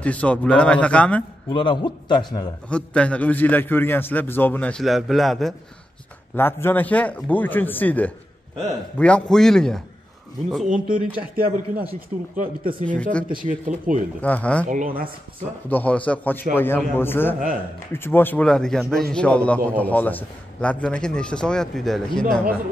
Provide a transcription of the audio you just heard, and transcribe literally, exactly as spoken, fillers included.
Hisob bular ham shunaqami? Bular ham xuddi shunaqa. Xuddi shunaqa, o'zinglar ko'rgansizlar, biz obunachilar biladi. Latibjon aka, bu uchinchisi edi. Ha. Bu ham qo'yilgan. Bunisi o'n to'rtinchi oktyabr kuni shu ikkita urug'qa bitta semental, bitta shved qilib qo'yildi. Aha. Alloh nasib qilsa, Xudo xolasa qochib qolgan bo'lsa, ha. Uch bosh bo'lar ekanda inshaalloh, xudo xolasa. Latibjon aka, nechta sog'yapti uydagilar? Bundan hozir.